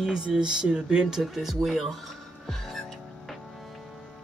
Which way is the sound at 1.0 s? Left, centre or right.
Centre.